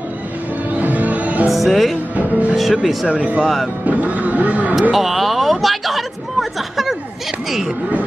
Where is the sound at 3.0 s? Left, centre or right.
Right.